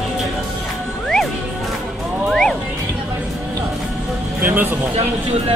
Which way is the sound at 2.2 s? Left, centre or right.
Centre.